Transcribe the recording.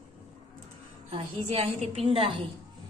ही जी आहे ती पिंड आहे.